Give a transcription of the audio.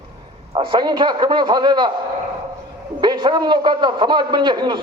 असंख्य आक्रमण झालेला बेशरम लोकांचा समाज म्हणजे हिंदुस्थान.